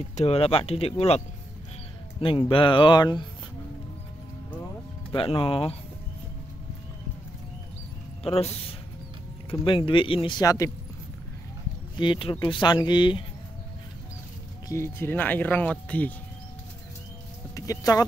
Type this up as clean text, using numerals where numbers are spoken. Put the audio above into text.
Idola Pak Didik Kulot ning Baon. Terus Bakno. Terus Gembeng duwe inisiatif ki trutusan ki jere nak ireng wedi. Wedi ki cokot.